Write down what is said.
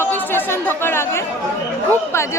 Station ঢোকার আগে খুব বাজে।